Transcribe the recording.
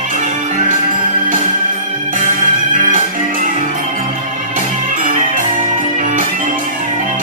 (no speech)